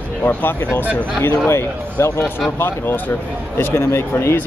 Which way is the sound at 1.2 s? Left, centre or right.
Left.